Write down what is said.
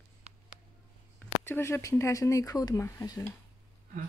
这个是平台是内扣的吗？还是？